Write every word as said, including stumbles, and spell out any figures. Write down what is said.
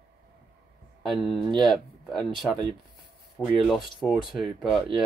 And yeah, and sadly we lost four two, but yeah.